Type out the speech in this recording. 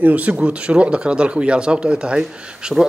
Inuu si guud shuruucda kale dalka u yaalo, sababto ay tahay shuruuc.